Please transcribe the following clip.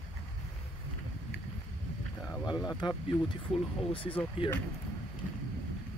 They have a lot of beautiful houses up here.